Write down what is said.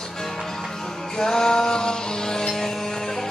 Go.